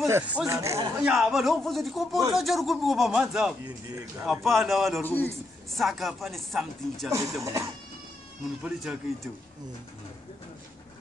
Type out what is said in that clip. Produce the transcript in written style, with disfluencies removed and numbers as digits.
Ya, vanhu vobvunza kuti ko Poto wacho uri kupiko pamhanza apo? Hapana, vanhu vari kuti saka pane something chakaita munhu, pane chakaita.